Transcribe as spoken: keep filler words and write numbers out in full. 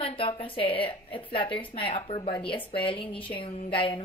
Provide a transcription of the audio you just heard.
To kasi it flatters my upper body as well. Hindi siya yung gaya ng